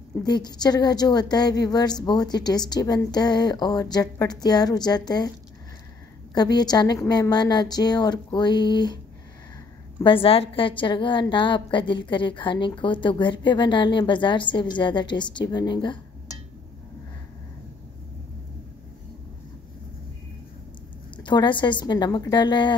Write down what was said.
देखिए चरगा जो होता है व्यूअर्स बहुत ही टेस्टी बनता है और झटपट तैयार हो जाता है। कभी अचानक मेहमान आ जाए और कोई बाज़ार का चरगा ना आपका दिल करे खाने को, तो घर पे बना लें, बाज़ार से भी ज़्यादा टेस्टी बनेगा। थोड़ा सा इसमें नमक डाला है।